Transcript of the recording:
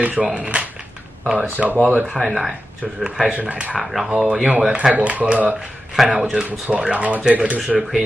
这种小包的泰奶，就是泰式奶茶。然后因为我在泰国喝了泰奶，我觉得不错。然后这个就是可以。